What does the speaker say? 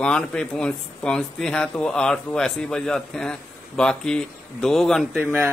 दुकान पे पहुंचते हैं तो 8 तो ऐसे ही बज जाते हैं, बाकी 2 घंटे में।